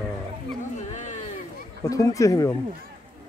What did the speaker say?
Pathum che hi mi om.